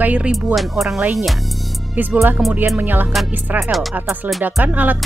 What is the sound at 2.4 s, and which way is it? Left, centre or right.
Speech, centre.